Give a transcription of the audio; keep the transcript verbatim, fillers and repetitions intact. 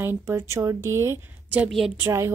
पर छोड़ दिए। जब ये ड्राई हो।